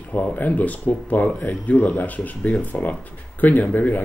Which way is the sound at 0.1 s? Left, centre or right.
Left.